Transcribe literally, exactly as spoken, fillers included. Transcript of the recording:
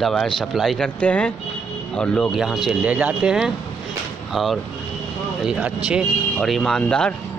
दवाएं सप्लाई करते हैं और लोग यहाँ से ले जाते हैं और ये अच्छे और ईमानदार।